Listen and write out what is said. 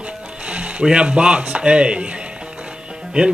We have box A. In